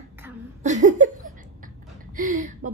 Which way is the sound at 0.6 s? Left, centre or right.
Right.